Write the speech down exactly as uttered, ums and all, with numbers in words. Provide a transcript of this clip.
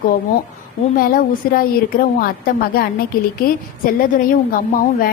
கோவம். உன் மேலே உசுராக இருக்கிற உன் அத்தை மக அன்னக்கிளிக்கு செல்லதுரையும் உங்கள் அம்மாவும்.